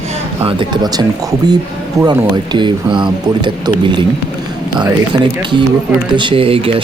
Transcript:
দেখতে পাচ্ছেন খুবই পুরানো একটি পরিত্যক্ত বিল্ডিং। আর এখানে কি উদ্দেশ্যে এই গ্যাস